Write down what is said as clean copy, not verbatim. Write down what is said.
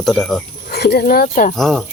লতাটা, হ্যাঁ। এটা লতা। হ্যাঁ।